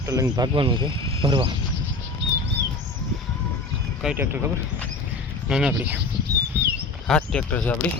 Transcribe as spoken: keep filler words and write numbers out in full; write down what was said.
લઈને ભાગવાનું છે ભરવા. કઈ ટ્રેક્ટર ખબર? નાનકડી હાથ ટ્રેક્ટર છે આપણી.